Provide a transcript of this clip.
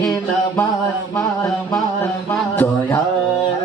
Dayal.